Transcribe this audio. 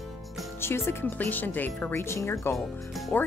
Choose a completion date for reaching your goal or